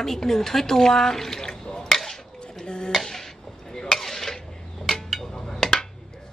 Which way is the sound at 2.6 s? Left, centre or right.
Left.